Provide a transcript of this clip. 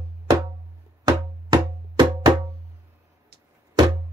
(no speech)